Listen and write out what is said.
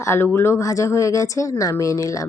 আলুগুলো ভাজা হয়ে গেছে, নামিয়ে নিলাম।